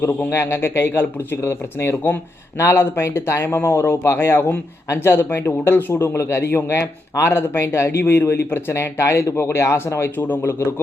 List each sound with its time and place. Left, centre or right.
0.0 s speech: left